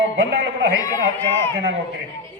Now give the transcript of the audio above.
ಬಂದಾಗಲೂ ಕೂಡ 5 ಜನ, 10 ಜನ, 10 ಜನ ಹೋಗ್ತೀವಿ.